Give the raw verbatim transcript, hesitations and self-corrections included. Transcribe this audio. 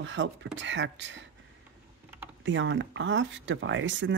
Help protect the on-off device. And